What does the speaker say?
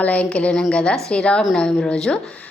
ఆలయంకి వెళ్ళినాం కదా శ్రీరామనవమి రోజు.